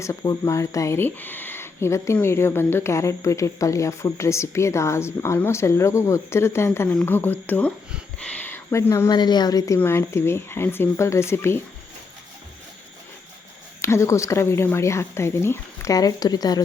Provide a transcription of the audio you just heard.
Support ಮಾಡ್ತಾಯಿರಿ. ಇವತ್ತಿನ video ಬಂದು carrot beetroot ಪಲ್ಯ ಫುಡ್ ರೆಸಿಪಿ. ಅದು ಆಲ್ಮೋಸ್ಟ್ ಎಲ್ಲರಿಗೂ ಗೊತ್ತಿರುತ್ತೆ ಅಂತ ನನಗೂ ಗೊತ್ತು, ಬಟ್ ನಮ್ಮ ಮನೇಲಿ ಯಾವ ರೀತಿ ಮಾಡ್ತೀವಿ and simple recipe, ಅದಕ್ಕೋಸ್ಕರ ವೀಡಿಯೋ ಮಾಡಿ ಹಾಕ್ತಾಯಿದ್ದೀನಿ. ಕ್ಯಾರೆಟ್ ತುರಿತಾ ಇರೋದು.